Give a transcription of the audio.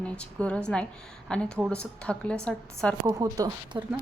करण्याची गरज नाही. आणि थोडंसं थकल्यासारखं होतं तर ना.